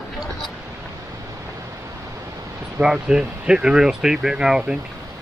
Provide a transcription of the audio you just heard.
Just about to hit the real steep bit now, I think.